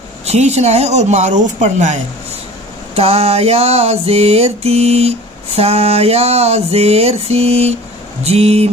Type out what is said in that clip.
खींचना है और मारूफ पढ़ना है। ताया ज़ेर ती, साया ज़ेर सी, जीम।